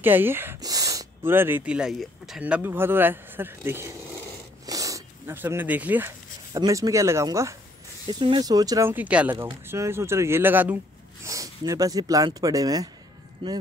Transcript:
क्या ये पूरा रेतीला ही है, ठंडा भी बहुत हो रहा है सर। देखिए आप सबने देख लिया। अब मैं इसमें क्या लगाऊंगा, इसमें मैं सोच रहा हूँ कि क्या लगाऊँ। इसमें मैं सोच रहा हूँ ये लगा दूँ, मेरे पास ये प्लांट पड़े हुए हैं, मैं।